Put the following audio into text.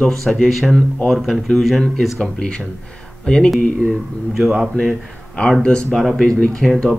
Of suggestion or conclusion is completion. यानी कि जो आपने 8, 10, 12 पेज लिखे हैं तो अब।